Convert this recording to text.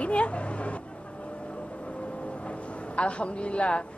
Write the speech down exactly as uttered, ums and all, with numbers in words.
Ini ya. Alhamdulillah.